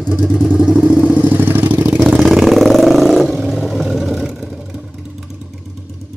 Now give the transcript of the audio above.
(no speech)